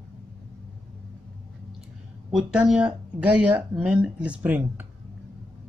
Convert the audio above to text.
والتانية جاية من ال spring.